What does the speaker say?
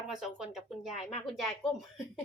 ำกันสองคนกับคุณยายมาคุณยายก้ม